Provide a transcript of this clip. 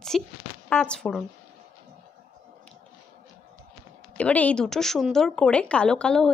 পাঁচ ফোড়ন। এবারে এই দুটো সুন্দর করে কালো কালো।